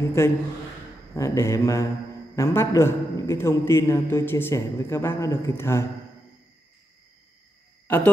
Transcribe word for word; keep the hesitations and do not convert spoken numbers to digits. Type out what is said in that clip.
Kênh để mà nắm bắt được những cái thông tin tôi chia sẻ với các bác nó được kịp thời. À, tôi.